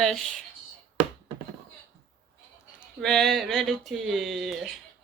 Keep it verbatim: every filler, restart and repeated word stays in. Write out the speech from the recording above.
Beş. Ve Rarity.